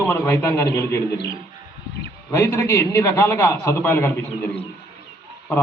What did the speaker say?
మనకు రైతాంగాన్ని మేలు చేయడం జరిగింది. రైతులకి ఎన్ని రకాలుగా సదుపాయాలు కల్పించడం జరిగింది. మరి.